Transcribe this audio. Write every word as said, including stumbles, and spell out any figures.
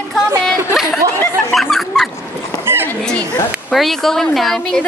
Comment. Where are you going now?